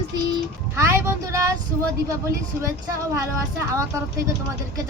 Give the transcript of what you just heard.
High বন্ধুরা, শুভ দীপাবলির শুভেচ্ছা ও ভালোবাসা আমার তরফ থেকে তোমাদেরকে।